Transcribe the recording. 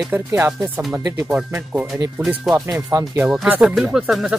लेकर के आपने संबंधित डिपार्टमेंट को यानी पुलिस को आपने इन्फॉर्म किया हुआ? किसको? हाँ सर, बिल्कुल सर, मैं।